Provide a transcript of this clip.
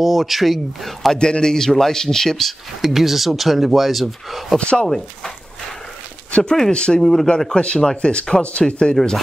More trig identities, relationships. It gives us alternative ways of solving. So previously we would have got a question like this: cos 2 theta is a